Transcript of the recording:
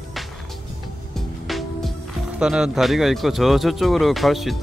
일단은 다리가 있고 저쪽으로 갈 수 있다.